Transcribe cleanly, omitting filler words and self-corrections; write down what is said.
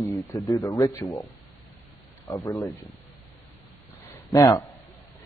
To do the ritual of religion. Now,